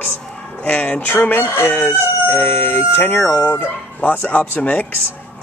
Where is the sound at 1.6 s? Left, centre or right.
Left.